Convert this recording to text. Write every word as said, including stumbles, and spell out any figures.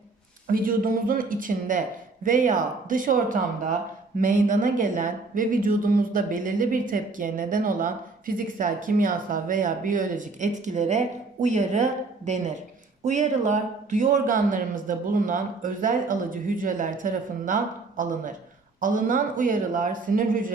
Vücudumuzun içinde veya dış ortamda meydana gelen ve vücudumuzda belirli bir tepkiye neden olan fiziksel, kimyasal veya biyolojik etkilere uyarı denir. Uyarılar duyu organlarımızda bulunan özel alıcı hücreler tarafından alınır. Alınan uyarılar sinir hücreleri